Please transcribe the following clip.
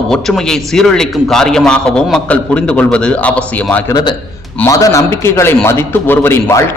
ஒற்றுமையை சீரழிக்கும் காரியமாகவோ மக்கள் புரிந்து கொள்வது அவசியமாகிறது. மத நம்பிக்கைகளை மதித்து ஒருவரின் வாழ்க்கை.